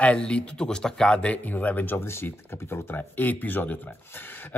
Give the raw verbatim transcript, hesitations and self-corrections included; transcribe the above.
Ellie. Tutto questo accade in Revenge of the Sith, capitolo tre, episodio tre.